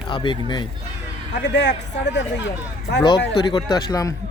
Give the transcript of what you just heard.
আবেগ নেই। ব্লগ তৈরি করতে আসলাম।